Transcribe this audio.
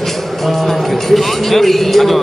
네? 아니요.